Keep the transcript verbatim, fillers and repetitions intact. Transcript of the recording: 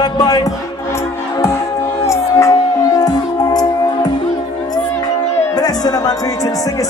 Bye. Blessing of my greetings. Sing.